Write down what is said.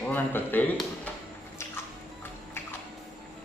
มันกะติ